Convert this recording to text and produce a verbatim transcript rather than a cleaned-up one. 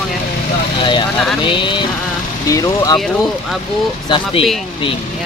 Ya. Ah, ya, Warna army, army, uh, biru, abu, biru, abu, sama dusty, pink. Pink. Ya.